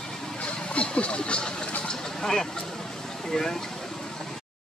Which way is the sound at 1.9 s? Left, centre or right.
Centre.